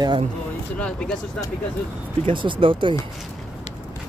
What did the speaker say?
Ayan. Oh, ito na, Pegasus na, Pegasus. Pegasus daw to eh.